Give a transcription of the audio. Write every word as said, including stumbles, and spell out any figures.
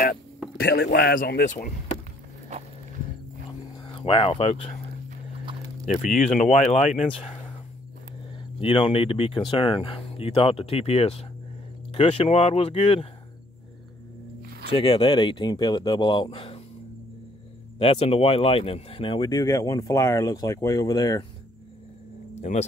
Pellet wise on this one. Wow, folks. If you're using the White Lightnings, you don't need to be concerned. You thought the T P S cushion wad was good? Check out that eighteen pellet double aught. That's in the White Lightning. Now we do got one flyer, looks like, way over there. Unless